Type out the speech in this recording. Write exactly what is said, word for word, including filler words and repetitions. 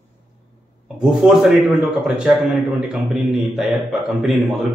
Bofors అనేటువంటి ఒక ప్రత్యేకమైనటువంటి కంపెనీని తయారు కంపెనీని మొదలు.